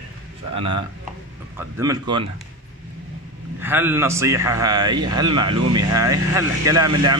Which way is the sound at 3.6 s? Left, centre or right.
Centre.